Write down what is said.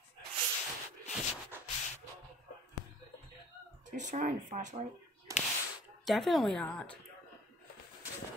Just turn on your flashlight. Definitely not.